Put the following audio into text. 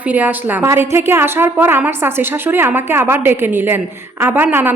ফিরে আসলাম। বাড়ি থেকে আসার পর আমার চাচি শাশুড়ি আমাকে আবার ডেকে নিলেন। আবার নানান।